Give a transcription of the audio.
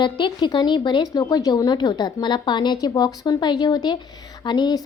प्रत्येक ठिकाणी बरेच लोक जेवणं ठेवतात. मला पाण्याचे बॉक्स पण पाहिजे होते आणि.